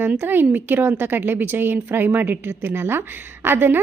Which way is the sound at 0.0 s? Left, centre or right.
Right.